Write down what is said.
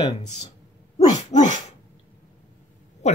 Ruff, ruff. What